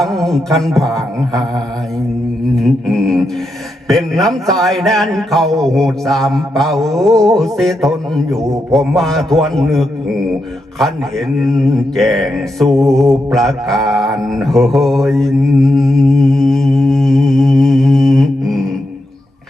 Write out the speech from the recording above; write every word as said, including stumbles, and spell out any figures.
งคันผางหาย เป็นน้ำสายแน่นเข้าหูดสามเป่า สิทนอยู่ผมมาทวนนึกหูคันเห็นแจ้งสู่ประการเฮ้ย。